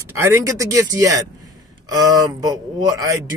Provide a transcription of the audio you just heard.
I didn't get the gift yet, but what I do